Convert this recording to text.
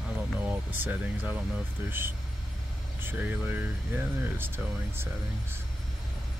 I don't know all the settings. I don't know if there's trailer. Yeah, there is towing settings.